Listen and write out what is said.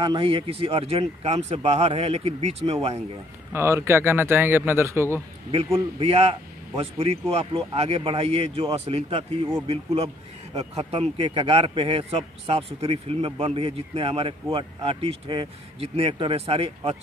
नहीं है, किसी अर्जेंट काम से बाहर है, लेकिन बीच में वो आएंगे। और क्या कहना चाहेंगे अपने दर्शकों को? बिल्कुल भैया, भोजपुरी को आप लोग आगे बढ़ाइए। जो अश्लीलता थी वो बिल्कुल अब ख़त्म के कगार पे है। सब साफ सुथरी फिल्में बन रही है। जितने हमारे को आर्टिस्ट है, जितने एक्टर है, सारे।